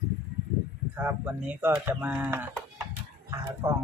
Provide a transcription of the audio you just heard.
ครับวันนี้ก็จะมา ผ่ากล่อง